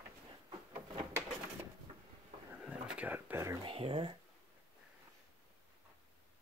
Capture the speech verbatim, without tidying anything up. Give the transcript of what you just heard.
And then we've got a bedroom here.